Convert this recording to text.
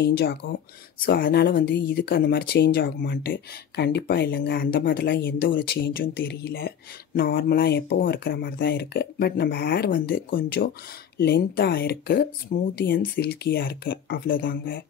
Change ஆகும். So அதனால் வந்து இதுக்கு அந்த மாதிரி சேஞ்ச் ஆகுமான்ட்டு கண்டிப்பாக இல்லைங்க. அந்த மாதிரிலாம் எந்த ஒரு சேஞ்சும் தெரியல. நார்மலாக எப்போவும் இருக்கிற மாதிரி தான் இருக்குது. பட் நம்ம ஹேர் வந்து கொஞ்சம் லென்த்தாக இருக்குது, ஸ்மூத்தி அண்ட் சில்கியாக இருக்குது, அவ்வளோதாங்க.